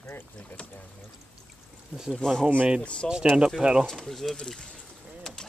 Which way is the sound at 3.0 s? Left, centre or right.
Centre.